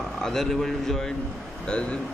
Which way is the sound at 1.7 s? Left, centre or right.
Centre.